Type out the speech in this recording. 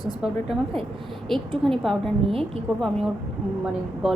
পাউডারটা মাখাই, একটুখানি পাউডার নিয়ে কী করবো, আমি ওর মানে।